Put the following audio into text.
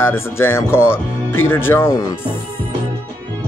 It's a jam called Peter Jones.